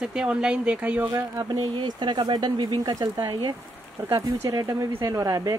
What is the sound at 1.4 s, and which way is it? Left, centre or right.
Speech, right.